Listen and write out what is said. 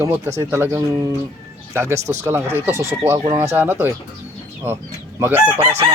Gamot kasi talagang gagastos ka lang kasi ito susukuan ko na nga sana to eh. Oh, maga to para sa.